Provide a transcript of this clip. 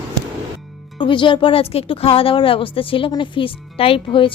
বিজয়ের পর আজকে একটু খাওয়া দাওয়ার ব্যবস্থা ছিল, মানে ফিস্ট টাইপ হয়েছে।